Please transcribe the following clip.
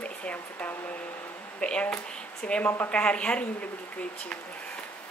Beg saya yang pertama. Beg yang saya memang pakai hari-hari bila pergi kerja.